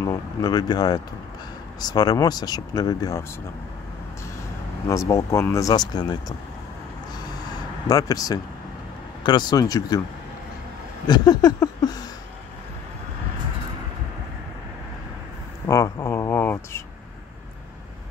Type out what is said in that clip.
Ну, не вибігає тут. Сваримося, щоб не вибігав сюди. У нас балкон не заскляний то. Да, Персень? Красунчик ти. О, ж.